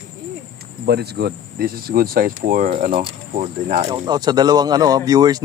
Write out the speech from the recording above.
But it's good. This is good size for ano, for dinaing. Shout out sa dalawang ano, viewers.